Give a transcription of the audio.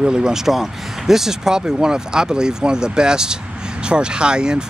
Really run strong. This is probably one of, I believe, one of the best as far as high-end.